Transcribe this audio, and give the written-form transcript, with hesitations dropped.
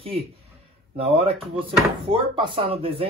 Aqui, na hora que você for passar no desenho,